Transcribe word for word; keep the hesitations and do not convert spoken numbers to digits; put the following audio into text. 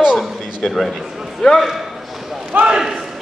Please get ready.